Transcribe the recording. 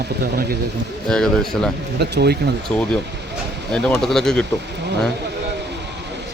46-നൊക്കെ കേൾക്കണം. ഏകദേശം അല്ലേ? ഇവിടെ ചോദിക്കണത്. ചോദ്യം അതിന്റെ മട്ടത്തിലൊക്കെ കിട്ടും.